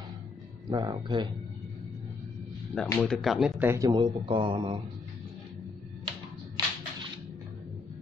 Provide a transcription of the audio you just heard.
បាទ OK ដាក់មួយទៅកាត់នេះតេស្តជាមួយឧបករណ៍មក។